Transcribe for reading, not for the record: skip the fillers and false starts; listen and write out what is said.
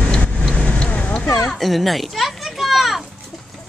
Oh, okay. In the night. Jessica!